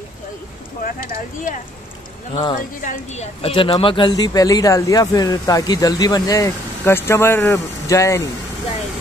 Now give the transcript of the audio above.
थोड़ा सा डाल दिया, नमक हल्दी डाल दिया। अच्छा, नमक हल्दी पहले ही डाल दिया फिर, ताकि जल्दी बन जाए, कस्टमर जाए नहीं। जाए।